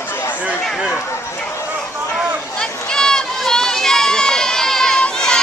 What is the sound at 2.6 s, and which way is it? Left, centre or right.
Run, centre.